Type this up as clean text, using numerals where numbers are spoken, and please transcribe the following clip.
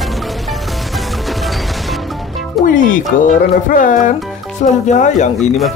Wih, keren my friend. Selanjutnya yang ini my